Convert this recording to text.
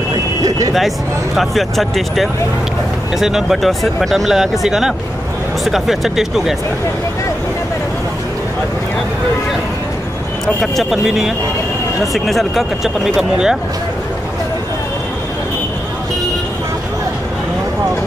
Guys काफ़ी अच्छा test है, जैसे इन्होंने बटर में लगा के सेका ना, उससे काफ़ी अच्छा टेस्ट हो गया इसका। और कच्चापन भी नहीं है, जैसे सीखने से हल्का कच्चापन भी कम हो गया।